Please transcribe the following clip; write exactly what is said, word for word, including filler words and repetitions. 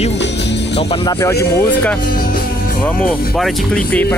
Então, pra não dar B O de música, vamos, bora de clipe aí pra